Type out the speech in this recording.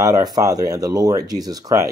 Our Father and the Lord Jesus Christ.